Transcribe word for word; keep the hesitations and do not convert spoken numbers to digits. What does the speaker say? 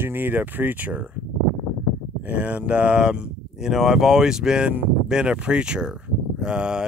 You need a preacher. And, um, you know, I've always been, been a preacher. Uh,